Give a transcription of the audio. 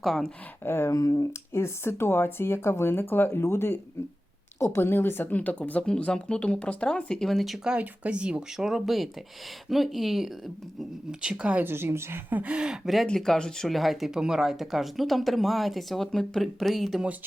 Із ситуації, яка виникла, люди опинилися, ну, так, в замкнутому пространстві, і вони чекають вказівок, що робити. Ну і чекають ж їм же, вряд ли кажуть, що лягайте і помирайте. Кажуть, ну там тримайтеся, от ми прийдемо з.